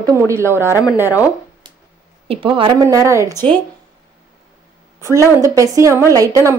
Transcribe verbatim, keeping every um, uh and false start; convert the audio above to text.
மூடிடலாம் ஒரு அரை மணி நேரம். இப்போது அரை மணி நேரம் ஆயிடுச்சு. ஃபுல்லாக வந்து பெசியாமல் லைட்டாக நம்ம.